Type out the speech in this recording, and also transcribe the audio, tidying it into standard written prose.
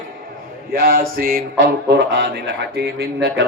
ইয়াসিন আল কোরআনিল হাকীম ইন্নাকা।